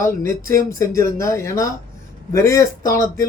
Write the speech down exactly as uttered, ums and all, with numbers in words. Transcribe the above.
நிச்சயம் செஞ்சிருங்க. ஏன்னா விரயஸ்தானத்தில்.